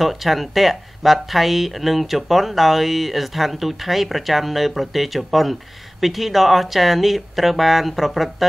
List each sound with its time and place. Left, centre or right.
0.0 s speech: centre